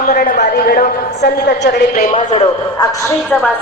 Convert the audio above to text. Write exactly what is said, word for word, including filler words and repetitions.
मरण वारी घडो, संत चरणी प्रेमा जडो, अक्षीचा वास.